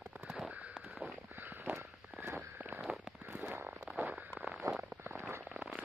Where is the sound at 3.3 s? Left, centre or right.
Right.